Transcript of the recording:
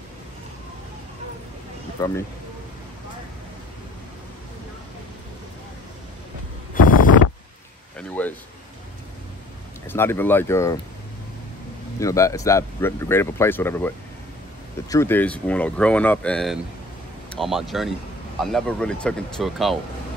You feel me? Anyways, it's not even like, you know, that it's that great of a place or whatever, but the truth is, you know, growing up and on my journey, I never really took into account.